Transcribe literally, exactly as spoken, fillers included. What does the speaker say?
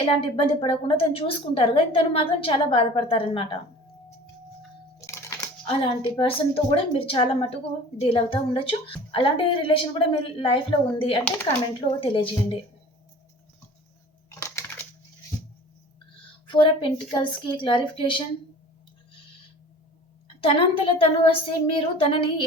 ఎలాంటి ఇబ్బంది పడకుండా తను చూసుకుంటారు. కానీ తను మాత్రం చాలా బాధపడతారనమాట. అలాంటి పర్సన్తో కూడా మీరు చాలా మటుకు డీల్ అవుతూ ఉండొచ్చు. అలాంటి రిలేషన్ కూడా మీ లైఫ్లో ఉంది అంటే కామెంట్లో తెలియజేయండి. Four of పెంటికల్స్కి clarification. తనంతల తను వస్తే మీరు తనని.